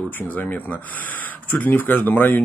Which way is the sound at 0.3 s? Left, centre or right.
Left.